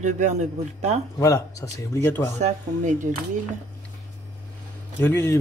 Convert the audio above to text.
Le beurre ne brûle pas. Voilà, ça c'est obligatoire. Ça qu'on met de l'huile. De l'huile et du